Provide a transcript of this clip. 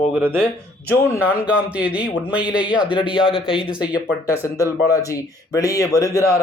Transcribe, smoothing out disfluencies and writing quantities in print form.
போகிறது. ஜூன் 4ஆம் தேதி உண்மையிலேயே அதிரடியாக கைது செய்யப்பட்ட செந்தில் பாலாஜி வெளியே வருகிறார்.